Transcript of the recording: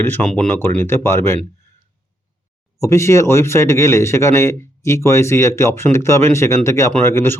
সম্পূর্ণ করে নিতে পারবেন। অফিসিয়াল ওয়েবসাইটে গেলে সেখানে eKYC একটি অপশন দেখতে পাবেন। সেখান থেকে আপনারা কিন্তু।